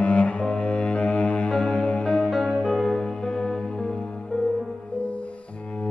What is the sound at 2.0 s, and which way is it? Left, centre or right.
Music, left.